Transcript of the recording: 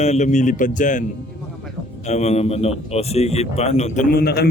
Lumilipad dyan. Yung mga manok. Ah, mga manok. O sige, paano? Doon muna kami.